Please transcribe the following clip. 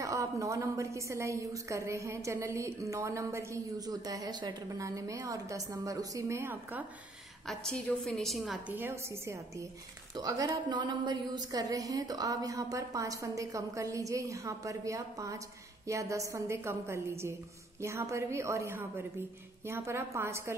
आप 9 नंबर की सिलाई यूज़ कर रहे हैं, जनरली 9 नंबर ही यूज़ होता है स्वेटर बनाने में और 10 नंबर उसी में आपका अच्छी जो फिनिशिंग आती है उसी से आती है। तो अगर आप 9 नंबर यूज़ कर रहे हैं तो आप यहाँ पर 5 फंदे कम कर लीजिए, यहाँ पर भी आप 5 या 10 फंदे कम कर लीजिए, यहाँ पर भी और यहाँ पर भी। यहाँ पर आप 5 कर